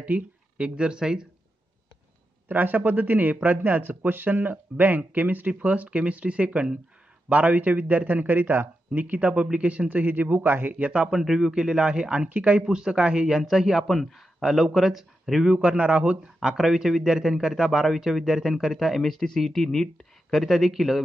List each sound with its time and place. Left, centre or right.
0.0 s speech: right
2.4 s a man's voice: right
9.2 s speech: centre
9.8 s a man's voice: right
10.8 s speech: right
11.1 s a man's voice: centre; by 12.6 s right
12.6 s a man's voice: centre
15.5 s speech: right
16.3 s a man's voice: centre
20.2 s a man's voice: centre